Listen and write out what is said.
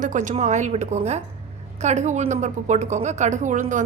கொஞ்சமாக ஆயில் விட்டுக்கோங்க. கடுகு உளுந்தம்பருப்பு போட்டுக்கோங்க. கடுகு உளுந்து.